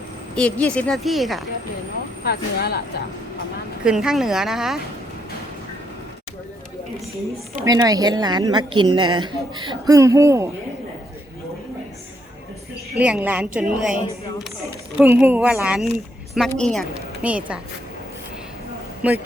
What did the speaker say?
อีก 20 นาทีค่ะ ภาคเหนือล่ะจ้ะประมาณ ขึ้นทางเหนือนะคะ แม่น้อยเห็นหลานมากินพึ่งหู้ เลี้ยงหลานจนเมื่อย พึ่งหู้ว่าหลานมักอีหยังนี่จ้ะ เมื่อ